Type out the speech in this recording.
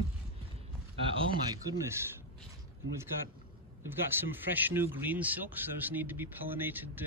Oh my goodness. And we've got some fresh new green silks. Those need to be pollinated.